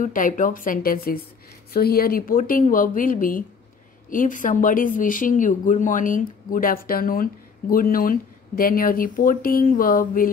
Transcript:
Type of sentences. So here reporting verb will be, if somebody is wishing you good morning, good afternoon, good noon, then your reporting verb will